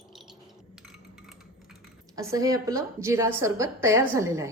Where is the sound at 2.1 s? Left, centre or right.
Centre.